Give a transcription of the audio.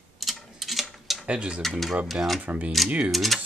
Edges have been rubbed down from being used.